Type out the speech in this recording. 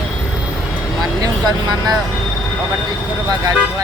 মানে নিয়ম কানুন মানে ওভারটেক করে বা গাড়ি ঘোড়া।